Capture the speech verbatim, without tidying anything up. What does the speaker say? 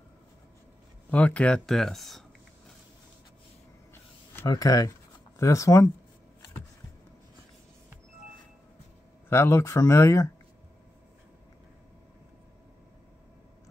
Look at this. Okay, this one. Does that look familiar?